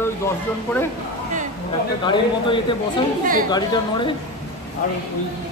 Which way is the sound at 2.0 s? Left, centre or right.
Centre.